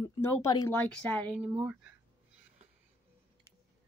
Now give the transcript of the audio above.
Nobody likes that anymore.